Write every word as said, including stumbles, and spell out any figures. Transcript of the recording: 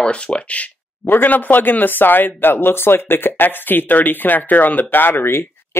Switch. We're gonna plug in the side that looks like the X T thirty connector on the battery.